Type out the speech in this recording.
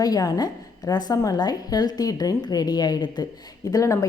சுவையான rasmalai healthy drink ready ஆகிடுது. இதில் நம்ம